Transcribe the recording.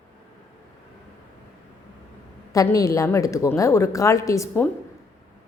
தண்ணி இல்லாமல் எடுத்துக்கோங்க. ஒரு 1/4 டீஸ்பூன்.